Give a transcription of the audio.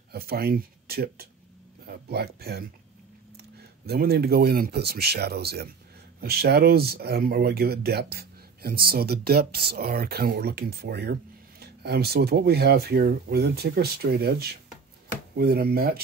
A fine tipped black pen. Then we need to go in and put some shadows in. Now shadows are what give it depth, and so the depths are kind of what we're looking for here. So with what we have here, we're going to take our straight edge, we're going to match